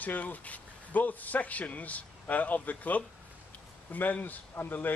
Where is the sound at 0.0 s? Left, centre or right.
Left.